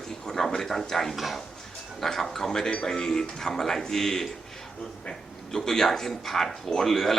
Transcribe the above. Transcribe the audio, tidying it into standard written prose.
ที่คนเราไม่ได้ตั้งใจอยู่แล้ว นะครับเขาไม่ได้ไปทำอะไรที่ ยกตัวอย่างเช่นผาดโผนหรืออะไร